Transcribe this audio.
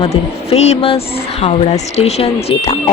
আমাদের famous Howrah station, যেটা।